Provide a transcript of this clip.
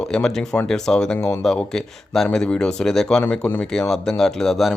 Emerging frontiers ఆ విధంగా ఉందా, ఓకే దాని మీద వీడియోస్, లేదా ఎకానమీ కొన్ని మీకు ఏమైనా అర్థం కావట్లేదా దాని.